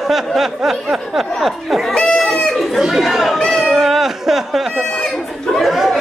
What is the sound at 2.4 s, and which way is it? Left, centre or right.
Chatter, centre.